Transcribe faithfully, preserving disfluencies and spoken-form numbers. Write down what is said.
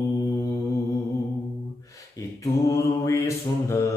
E tudo isso não.